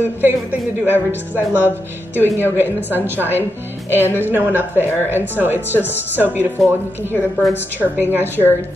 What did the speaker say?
Favorite thing to do ever, just because I love doing yoga in the sunshine and there's no one up there, and so it's just so beautiful, and you can hear the birds chirping as you're